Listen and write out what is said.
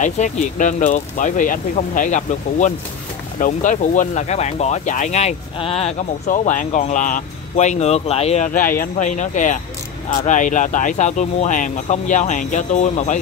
Xét duyệt đơn được, bởi vì anh Phi không thể gặp được phụ huynh. Đụng tới phụ huynh là các bạn bỏ chạy ngay. Có một số bạn còn là quay ngược lại rầy anh Phi nữa kìa. Rầy là tại sao tôi mua hàng mà không giao hàng cho tôi mà phải.